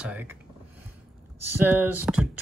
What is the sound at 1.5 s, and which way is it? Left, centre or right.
Speech, centre.